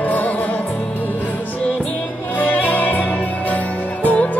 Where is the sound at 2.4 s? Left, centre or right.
Left.